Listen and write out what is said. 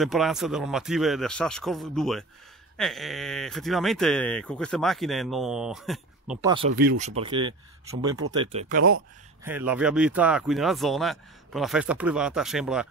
Ottemperanza delle normative del SARS-CoV-2. Effettivamente con queste macchine non passa il virus perché sono ben protette, però la viabilità qui nella zona per una festa privata sembra.